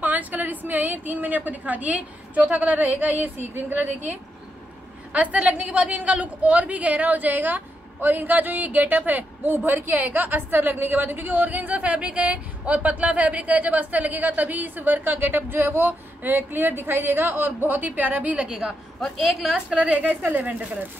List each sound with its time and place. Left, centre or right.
0.0 s a woman's voice: right; by 18.8 s centre
18.9 s a woman's voice: centre
19.9 s a woman's voice: right